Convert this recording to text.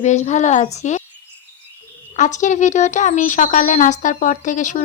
বেশ ভালো আছি। আজকের ভিডিওটা আমি সকালে নাস্তার পর থেকে শুরু।